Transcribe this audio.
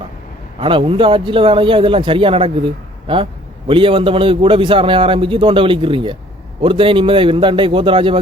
ஆனால் உண்ட ஆட்சியில் தானே இதெல்லாம் சரியாக நடக்குது. வெளியே வந்தவனுக்கு கூட விசாரணை ஆரம்பித்து தோண்ட வலிக்கிறீங்க. ஒருத்தனே நிம்மதியாக இருந்தாண்டே கோத்தராஜ.